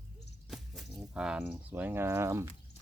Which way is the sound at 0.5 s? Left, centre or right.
Centre.